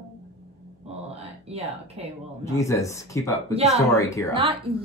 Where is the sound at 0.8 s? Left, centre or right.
Centre.